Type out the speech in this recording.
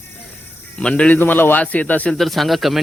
मंडळी, तुम्हाला वास येत असेल तर सांगा कमेंट.